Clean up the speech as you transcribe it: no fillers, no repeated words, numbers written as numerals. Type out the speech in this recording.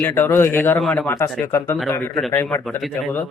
ಅವರು ಹೇಗಾರು ಮಾಡಿ ಮಾತಾಡ್ಸ್ಬೇಕಂತಂದು ಟ್ರೈ ಮಾಡ್ತಾರೆ ಅಂತ ಹೇಳ್ಬೋದು.